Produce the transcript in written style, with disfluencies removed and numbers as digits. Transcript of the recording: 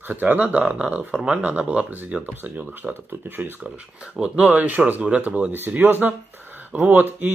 Хотя она, да, она формально она была президентом Соединенных Штатов, тут ничего не скажешь. Вот. Но еще раз говорю, это было несерьезно. Вот. И